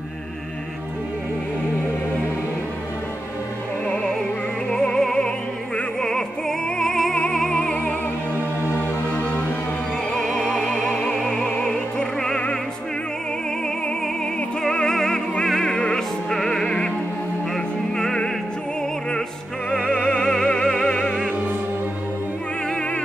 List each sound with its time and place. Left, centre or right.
3.8 s music: centre
10.2 s music: centre
14.6 s music: centre
17.9 s opera: centre
19.9 s opera: centre